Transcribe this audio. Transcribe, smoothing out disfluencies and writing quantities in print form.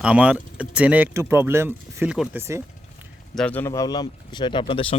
আমার চেনে একটু প্রবলেম ফিল করতেছি, যার জন্য ভাবলাম বিষয়টা আপনাদের সঙ্গে।